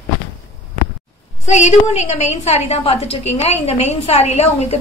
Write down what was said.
So இதுவும் நீங்க main sorry தான் பார்த்துட்டு இருக்கீங்க. இந்த மெயின் சாரியில உங்களுக்கு